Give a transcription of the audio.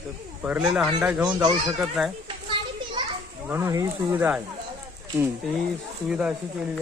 भरलेला हंडा घेऊन जाऊ शकत नाही, म्हणून ही सुविधा आहे. ही सुविधा अशी केलेली.